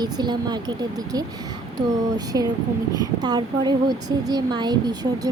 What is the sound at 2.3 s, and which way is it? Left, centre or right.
Speech, centre.